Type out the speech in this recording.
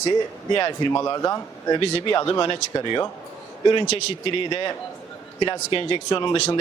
Diğer firmalardan bizi bir adım öne çıkarıyor. Ürün çeşitliliği de plastik enjeksiyonun dışında.